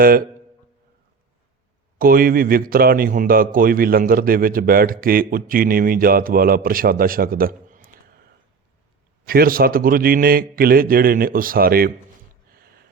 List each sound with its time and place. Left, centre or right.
0.0 s speech: right
2.0 s speech: right
9.2 s speech: right